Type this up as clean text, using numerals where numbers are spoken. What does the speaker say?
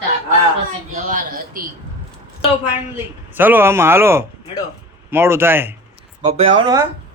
પછી ગવાર હતી. ફાઇનલી. ચલો આમાં હાલો. હેડો. મોડું થાય. બબ્બે આવવાનું હે.